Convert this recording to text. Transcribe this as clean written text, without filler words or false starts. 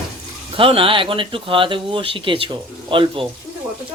খাও না, এখন একটু খাওয়াতে বুয়ো শিখেছো অল্প। কিন্তু অতটা।